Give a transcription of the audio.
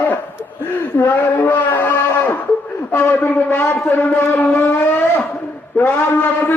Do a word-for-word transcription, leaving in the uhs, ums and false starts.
ইয়া আল্লাহ, আমাদেরকে মাফ করে দাও আল্লাহ। ইয়া আল্লাহ, আমাদের।